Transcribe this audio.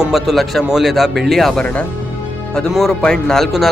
9 ಲಕ್ಷ ಮೌಲ್ಯದ ಬೆಳ್ಳಿ ಆಭರಣ, 13.44.